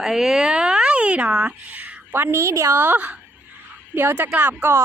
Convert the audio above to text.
เอ้ยเนาะ วันนี้เดี๋ยวจะกลับก่